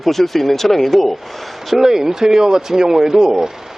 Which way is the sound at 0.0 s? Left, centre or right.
Centre.